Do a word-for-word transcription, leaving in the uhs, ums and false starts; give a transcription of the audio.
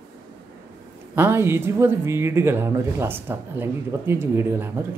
ആ ഇരുപത് വീടുകളാണ് ഒരു ക്ലസ്റ്റർ, അല്ലെങ്കിൽ ഇരുപത്തിയഞ്ച് വീടുകളാണ് ഒരു.